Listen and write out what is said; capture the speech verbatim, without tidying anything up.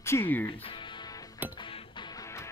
Cheers!